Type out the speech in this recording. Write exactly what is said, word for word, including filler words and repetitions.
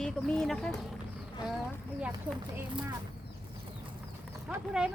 ก็มีนะคะ เออ ไม่อยากชมตัวเองมาก เพราะผู้ใด